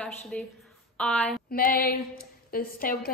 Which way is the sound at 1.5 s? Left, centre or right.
Left.